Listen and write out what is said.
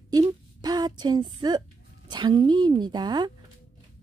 임파첸스 장미입니다.